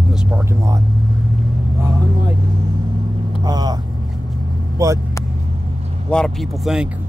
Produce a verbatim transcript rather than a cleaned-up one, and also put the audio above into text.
In this parking lot. Uh, unlike uh, what a lot of people think.